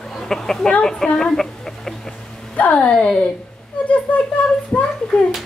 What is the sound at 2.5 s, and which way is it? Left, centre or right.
Speech, left.